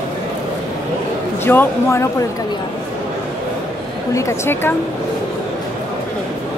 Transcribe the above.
Yo muero por el caviar. República Checa.